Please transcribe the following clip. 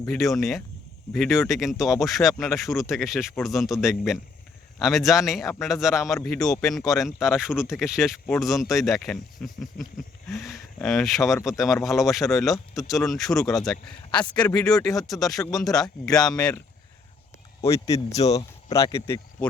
Video নিয়ে। ভিডিওটি কিন্তু অবশ্যই আপনারা শুরু থেকে শেষ পর্যন্ত দেখবেন। আমি জানি আপনারা যারা আমার ভিডিও ওপেন করেন তারা শুরু থেকে শেষ পর্যন্তই দেখেন। সবার প্রতি আমার ভালোবাসা রইল। তো চলুন শুরু করা যাক। আজকের ভিডিওটি হচ্ছে দর্শক বন্ধুরা, গ্রামের ঐতিহ্য, প্রাকৃতিক।